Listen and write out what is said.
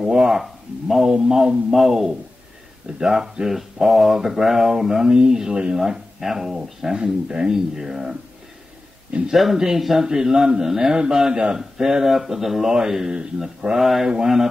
Walk, mo, mo, mo. The doctors pawed the ground uneasily like cattle scenting danger. In 17th century London, everybody got fed up with the lawyers, and the cry went up.